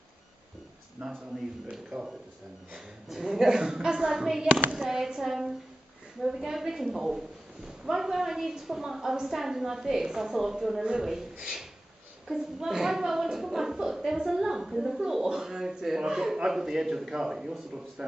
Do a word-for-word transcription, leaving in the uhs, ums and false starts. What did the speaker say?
It's a nice uneven bit of carpet to stand on. That's like me yesterday at, um, where we go, Rickinghall. Right where I needed to put my, I was standing like this, I thought I'm doing a Louis. Because right where I wanted to put my foot, there was a lump in the floor. Oh dear. Well, I've got, I've got the edge of the carpet. You're sort of standing.